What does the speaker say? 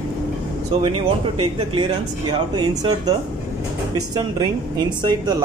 So when you want to take the clearance, you have to insert the piston ring inside the